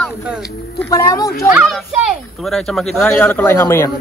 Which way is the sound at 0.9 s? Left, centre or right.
Left.